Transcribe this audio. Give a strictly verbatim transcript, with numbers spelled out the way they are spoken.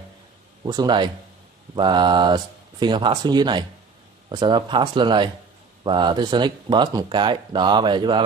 Vuốt xuống đây và finger pass xuống dưới này và sau đó pass lên đây và Sonic burst một cái đó. Vậy chúng ta.